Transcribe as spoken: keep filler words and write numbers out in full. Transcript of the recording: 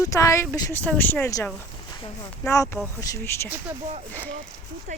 Tutaj byśmy z tego ścinali drzewo. Aha. Na opał oczywiście. Tutaj była, była tutaj.